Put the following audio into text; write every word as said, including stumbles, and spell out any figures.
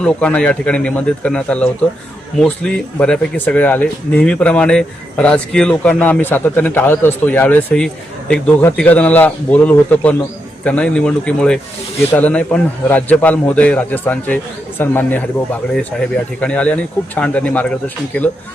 लोकांना या ठिकाणी निमंत्रित करण्यात आलं होतं. मोस्टली बऱ्यापैकी सगळे आले. नेहमीप्रमाणे राजकीय लोकांना आम्ही सातत्याने टाळत असतो. यावेळेसही एक दोघा तिघा जणांना बोलवलं होतं, पण त्यांनाही निवडणुकीमुळे येता आलं नाही. पण राज्यपाल महोदय राजस्थानचे सन्मान्य हरिभाऊ बागडे साहेब या ठिकाणी आले आणि खूप छान त्यांनी मार्गदर्शन केलं.